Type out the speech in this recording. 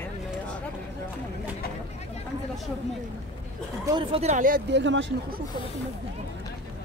هنزل اشرب مية. الظهر فاضل عليه قد إيه يا جماعة عشان نخش نصلي في المسجد ده؟